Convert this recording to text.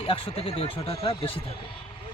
100 থেকে 150 টাকা বেশি থাকে।